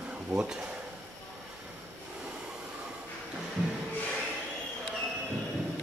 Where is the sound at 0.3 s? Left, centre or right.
Centre.